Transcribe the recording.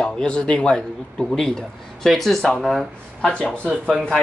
又是另外独立的，所以至少呢，它脚是分开。